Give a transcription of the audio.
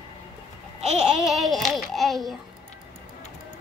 A, A, A, A, A.